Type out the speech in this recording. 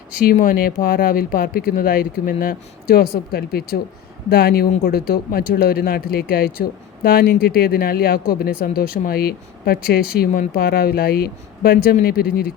ശീമോനെ പാറാവിൽ പാർപ്പിക്കുന്നതായിരിക്കുമെന്ന് Joseph കൽപ്പിച്ചു. ധാന്യവും കൊടുത്തു മറ്റുള്ളവരെ നാട്ടിലേക്ക് അയച്ചു. ധാന്യം കിട്ടിയതിനാൽ യാക്കോബിന് സന്തോഷമായി. പക്ഷേ ശീമോൻ പാറാവിലായി. ബെഞ്ചമിനെ പിരിഞ്ഞിരിക്കും.